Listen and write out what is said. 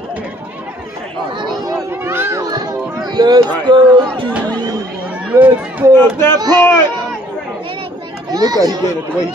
Let's go, team. Let's go. Stop that point. You look like he getting it the way he.